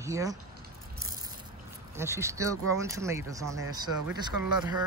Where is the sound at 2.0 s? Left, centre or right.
Centre.